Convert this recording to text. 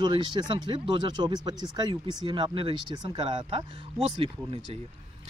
जो registration slip 2024-25 का UPCA में आपने रजिस्ट्रेशन कराया था वो स्लिप होनी चाहिए।